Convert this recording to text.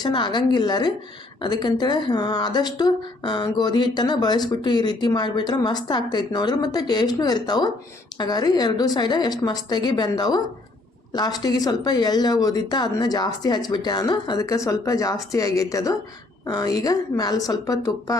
ಆಗಂಗಿಲ್ಲ ರೀ. ಅದಕ್ಕಂತೇಳಿ ಆದಷ್ಟು ಗೋಧಿ ಹಿಟ್ಟನ್ನು ಬಳಸ್ಬಿಟ್ಟು ಈ ರೀತಿ ಮಾಡಿಬಿಟ್ರೆ ಮಸ್ತ್ ಆಗ್ತೈತೆ ನೋಡ್ರಿ, ಮತ್ತು ಟೇಸ್ಟ್ನೂ ಇರ್ತಾವೆ. ಹಾಗಾರಿ ಎರಡೂ ಸೈಡ ಎಷ್ಟು ಮಸ್ತಾಗಿ ಬೆಂದವು. ಲಾಸ್ಟಿಗೆ ಸ್ವಲ್ಪ ಎಳ್ಳು ಉಳ್ದಿತ್ತು, ಅದನ್ನ ಜಾಸ್ತಿ ಹಚ್ಬಿಟ್ಟೆ ನಾನು, ಅದಕ್ಕೆ ಸ್ವಲ್ಪ ಜಾಸ್ತಿ ಆಗೈತೆ ಅದು. ಈಗ ಮ್ಯಾಲೆ ಸ್ವಲ್ಪ ತುಪ್ಪ.